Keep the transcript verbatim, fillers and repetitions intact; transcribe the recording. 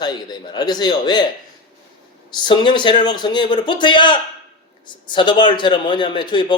사역이다 이 말. 알겠어요? 왜? 성령 세례를 받고 성령의 불에 붙어야 사도 바울처럼 뭐냐면 주의.